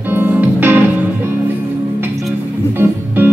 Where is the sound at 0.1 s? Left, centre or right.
Right.